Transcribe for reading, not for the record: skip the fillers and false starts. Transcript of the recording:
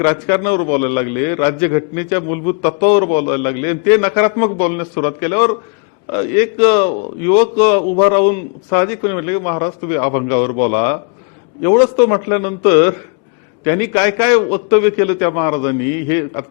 राजकारणावर बोलायला लागले, राज्यघटनेच्या मूलभूत तत्वावर बोलायला लागले आणि ते नकारात्मक बोलण्यास सुरुवात केल्यावर एक युवक उभा राहून साहजिकपणे म्हटले की महाराज, तुम्ही अभंगावर बोला. एवढंच तो म्हटल्यानंतर त्यांनी काय काय वक्तव्य केलं त्या महाराजांनी हे.